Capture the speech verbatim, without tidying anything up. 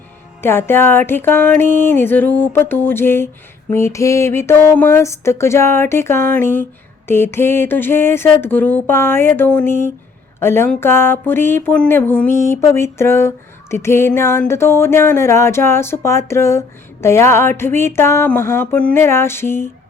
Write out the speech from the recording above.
त्या त्या ठिकाणी निजरूप तुझे, मी ठेवितो मस्तक ज्या ठिकाणी, तेथे तुझे सद्गुरु पाय दोन्ही. अलंकापुरी पुण्यभूमी पवित्र, तिथे नांदतो ज्ञानराजा सुपात्र, तया आठविता महापुण्यराशी.